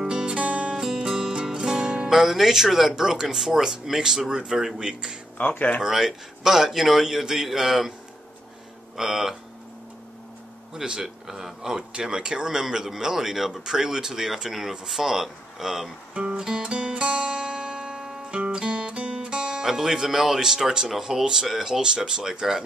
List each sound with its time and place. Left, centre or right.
0.1 s music: right
1.1 s music: centre
2.0 s speech: centre
5.4 s speech: left
5.8 s speech: centre
8.9 s speech: centre
10.7 s speech: centre
16.2 s music: centre
16.7 s guitar: right
18.5 s music: right
19.6 s speech: centre
21.8 s speech: centre